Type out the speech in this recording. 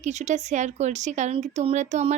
কিছুটা শেয়ার করছি, কারণ কি তোমরা তো আমার।